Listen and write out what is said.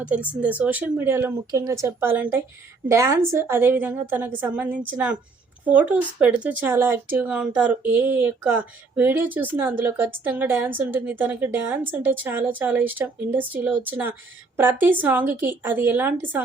తెలిసిందే. సోషల్ మీడియాలో ముఖ్యంగా చెప్పాలంటే డ్యాన్స్, అదేవిధంగా తనకు సంబంధించిన ఫొటోస్ పెడుతూ చాలా యాక్టివ్గా ఉంటారు. ఏ యొక్క వీడియో చూసినా అందులో ఖచ్చితంగా డ్యాన్స్ ఉంటుంది. తనకి డ్యాన్స్ అంటే చాలా చాలా ఇష్టం. ఇండస్ట్రీలో వచ్చిన ప్రతి సాంగ్కి, అది ఎలాంటి సాంగ్.